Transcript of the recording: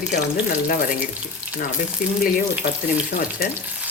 கத்திரிக்காய் வந்து நல்லா வதங்கிடுச்சு. நான் அப்படியே சிம்லேயே ஒரு 10 நிமிஷம் வச்சேன்.